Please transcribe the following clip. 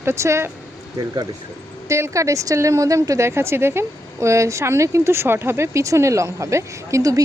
হচ্ছে টেলকাট স্টাইলের মধ্যে আমি একটু দেখাচ্ছি, দেখেন সামনে কিন্তু শর্ট হবে, পিছনে লং হবে, কিন্তু।